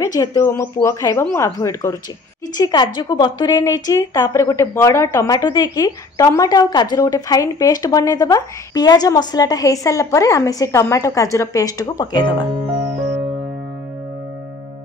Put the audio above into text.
ଯେହେତୁ ମୋ ପୁଅ ଖାଇବ, ମୁଁ ଆଭଏଡ଼ କରୁଛି। କିଛି କାଜୁକୁ ବତୁରେଇ ନେଇଛି। ତାପରେ ଗୋଟେ ବଡ଼ ଟମାଟୋ ଦେଇକି ଟମାଟୋ ଆଉ କାଜୁର ଗୋଟେ ଫାଇନ୍ ପେଷ୍ଟ ବନେଇଦେବା। ପିଆଜ ମସଲାଟା ହେଇସାରିଲା ପରେ ଆମେ ସେ ଟମାଟୋ କାଜୁର ପେଷ୍ଟକୁ ପକାଇଦେବା।